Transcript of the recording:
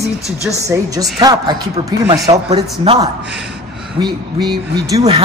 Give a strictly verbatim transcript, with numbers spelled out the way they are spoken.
To just say, just tap. I keep repeating myself, but it's not. We, we, we do have.